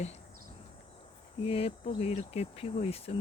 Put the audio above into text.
예쁘게 이렇게 피고 있습니다.